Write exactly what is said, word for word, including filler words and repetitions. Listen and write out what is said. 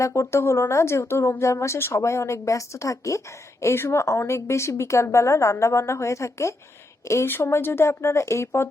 করতে হলো না, যেহেতু রমজান মাসে সবাই অনেক ব্যস্ত থাকি, এই সময় অনেক বেশি বিকালবেলা রান্না বান্না হয়ে থাকে। এই সময় যদি আপনারা এই পদ্ধ।